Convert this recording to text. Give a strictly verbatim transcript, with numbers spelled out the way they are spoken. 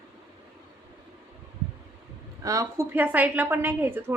खूप ह्या साईडला पण नाही घ्यायचं, थोडं.